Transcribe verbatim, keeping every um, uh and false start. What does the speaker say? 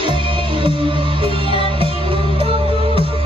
(no speech)